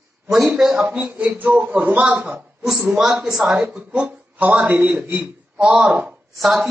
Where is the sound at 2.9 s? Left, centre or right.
Centre.